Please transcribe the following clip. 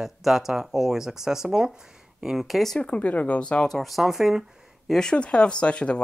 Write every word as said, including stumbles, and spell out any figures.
That data always accessible. In case your computer goes out or something, you should have such a device.